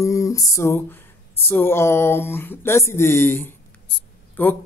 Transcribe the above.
So let's see the.